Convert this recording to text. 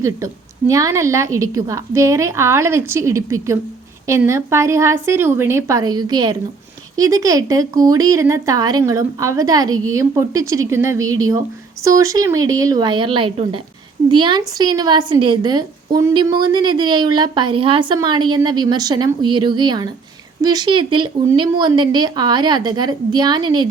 കിട്ടും. ഞാനല്ല ഇടിക്കുക, വേറെ ആളെ വെച്ച് ഇടിപ്പിക്കും എന്ന് പരിഹാസ്യരൂപേണ പറയുകയായിരുന്നു. ഇത് കേട്ട് കൂടിയിരുന്ന താരങ്ങളും അവതാരകയും പൊട്ടിച്ചിരിക്കുന്ന വീഡിയോ സോഷ്യൽ മീഡിയയിൽ വൈറലായിട്ടുണ്ട്. ധ്യാൻ ശ്രീനിവാസന്റേത് ഉണ്ണിമുകുന്ദനെതിരെയുള്ള പരിഹാസമാണ് എന്ന വിമർശനം ഉയരുകയാണ്. വിഷയത്തിൽ ഉണ്ണിമുകുന്ദന്റെ ആരാധകർ ധ്യാനിനെതിരെ.